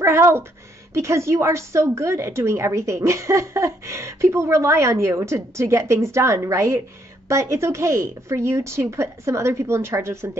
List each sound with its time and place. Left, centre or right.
0.0 s a woman's voice: right